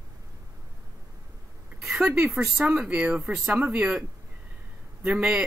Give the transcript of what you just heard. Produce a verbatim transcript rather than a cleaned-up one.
Could be for some of you. For some of you, there may.